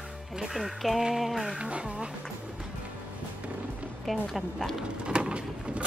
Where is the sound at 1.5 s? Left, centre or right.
Right.